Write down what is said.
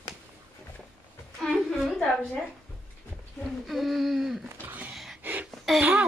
Mhm, dobrze.